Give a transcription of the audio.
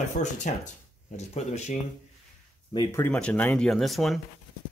My first attempt. I just put the machine, made pretty much a 90 on this one.